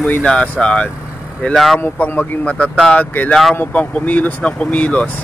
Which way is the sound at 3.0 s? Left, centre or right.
Left.